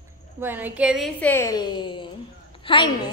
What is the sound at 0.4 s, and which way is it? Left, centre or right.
A woman's voice, centre.